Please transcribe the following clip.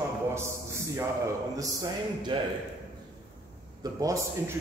My boss, the CIO, on the same day, the boss introduced.